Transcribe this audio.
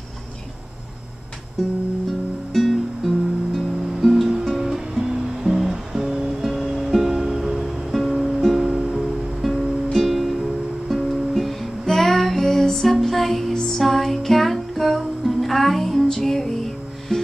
There is a place I can go when I am dreary.